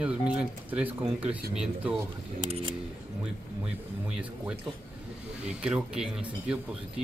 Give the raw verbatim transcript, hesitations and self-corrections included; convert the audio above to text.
dos mil veintitrés con un crecimiento eh, muy, muy, muy escueto. Eh, creo que en el sentido positivo.